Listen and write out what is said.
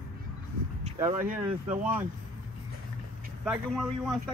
Yeah, right here is the one. Stack it wherever you want. Stack.